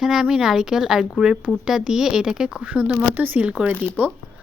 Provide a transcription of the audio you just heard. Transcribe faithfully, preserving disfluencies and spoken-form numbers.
এখানে আমি নারিকেল আর গুড়ের পুরটা দিয়ে এটাকে খুব সুন্দর মতো সিল করে দিব।